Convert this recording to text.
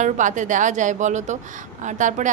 পাতে দেওয়া যায় বলো তো? আর তারপরে।